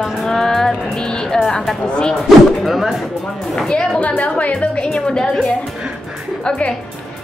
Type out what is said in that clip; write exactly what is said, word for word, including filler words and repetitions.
Banget di uh, angkat besi. Halo, Mas. Ya, bukan telepon itu kayaknya medali ya. Oke.